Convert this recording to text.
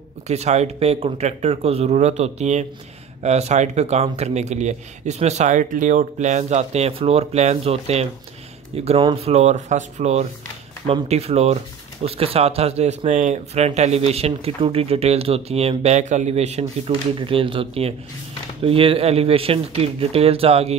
की साइट पे कॉन्ट्रैक्टर को ज़रूरत होती हैं साइट पे काम करने के लिए। इसमें site layout plans आते हैं, फ्लोर प्लान्स होते हैं, ground floor, first floor, multi floor. उसके साथ साथ इसमें फ्रंट एलिवेशन की 2D details होती हैं, बैक एलिवेशन की 2D details होती हैं। तो ये एलिवेशन की डिटेल्स आ गई।